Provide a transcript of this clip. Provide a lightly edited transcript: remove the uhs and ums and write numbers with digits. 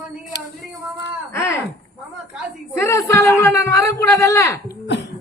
நீங்களா வந்துறீங்க மாமா? மாமா காசிக்கு சிறசாலை உள்ள நான் வரக்கூடாதல்ல.